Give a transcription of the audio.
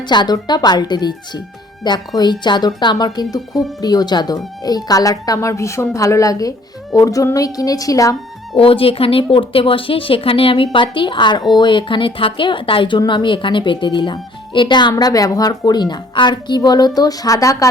চাদরটা পাল্টে দিচ্ছি। দেখো, এই চাদরটা আমার কিন্তু খুব প্রিয় চাদর। এই কালারটা আমার ভীষণ ভালো লাগে, ওর জন্যই কিনেছিলাম। ও যেখানে পড়তে বসে সেখানে আমি পাতি, আর ও এখানে থাকে, তাই জন্য আমি এখানে পেতে দিলাম। এটা আমরা ব্যবহার করি না। আর কি বলতো, সাদা।